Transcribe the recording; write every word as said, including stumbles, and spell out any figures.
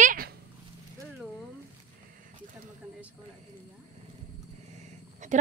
Belum. Kita makan es kolak dulu ya.